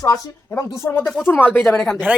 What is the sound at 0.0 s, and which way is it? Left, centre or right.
Speech, left.